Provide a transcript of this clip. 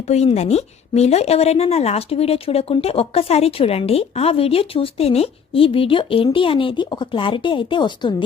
అయిపోయిందని. మీలో ఎవరైనా నా లాస్ట్ వీడియో చూడకుంటే ఒక్కసారి చూడండి. ఆ వీడియో చూస్తేనే ఈ వీడియో ఏంటి అనేది ఒక క్లారిటీ అయితే వస్తుంది.